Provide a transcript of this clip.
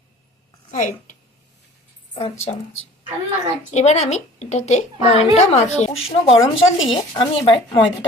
5 চামচ। এবার আমি এটাতে ময়ানটা মাখিয়ে উষ্ণ গরম জল দিয়ে আমি এবার ময়দাটা।